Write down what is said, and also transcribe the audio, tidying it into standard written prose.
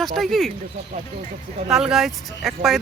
গাছটাই কি তাল গাছ এক পায়ে।